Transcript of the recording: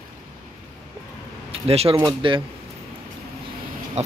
দেশর মধ্যে।